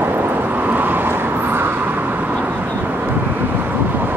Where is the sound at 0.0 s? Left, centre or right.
Right.